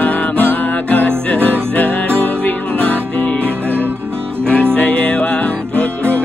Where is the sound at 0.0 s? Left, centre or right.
Left.